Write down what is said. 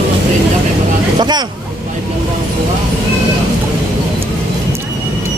Saka.